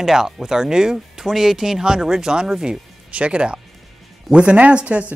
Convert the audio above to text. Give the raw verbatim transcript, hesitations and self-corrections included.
Out with our new twenty eighteen Honda Ridgeline review. Check it out. With an as-tested